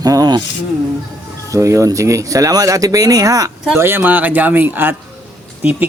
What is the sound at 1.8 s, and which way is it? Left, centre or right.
Speech, right.